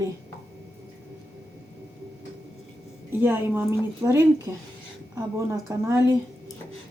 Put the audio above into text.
Я і мамині тваринки або на каналі.